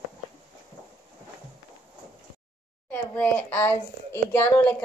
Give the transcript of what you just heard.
חבר'ה, אז הגענו.